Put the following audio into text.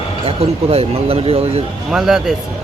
এখন কোথায়? মালদা মেডিকেল কলেজের? মালদাতে এসেছি।